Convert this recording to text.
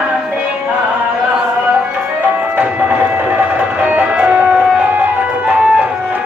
(no speech)